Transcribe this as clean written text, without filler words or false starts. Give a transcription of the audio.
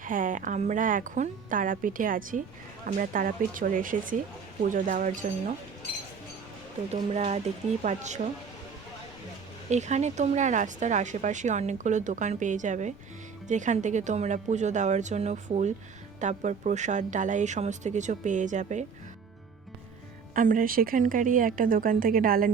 হ্যাঁ, আমরা এখন তারাপীঠে আছি। আমরা তারাপীঠ চলে এসেছি পুজো দেওয়ার জন্য। তো তোমরা দেখতেই পাচ্ছ, এখানে তোমরা রাস্তার আশেপাশে অনেকগুলো দোকান পেয়ে যাবে, যেখান থেকে তোমরা পুজো দেওয়ার জন্য ফুল, তারপর প্রসাদ, ডালা, এই সমস্ত কিছু পেয়ে যাবে। আমরা সেখানকারই একটা দোকান থেকে ডালা।